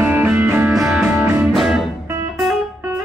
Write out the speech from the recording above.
(no speech)